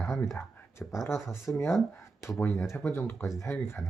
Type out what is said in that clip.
가능합니다. 이제 빨아서 쓰면 두 번이나 세 번 정도까지 사용이 가능.